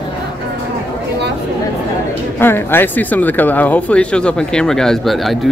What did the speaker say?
All right, I see some of the color. Hopefully it shows up on camera, guys, but I do